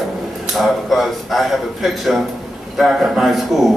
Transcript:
Because I have a picture back at my school.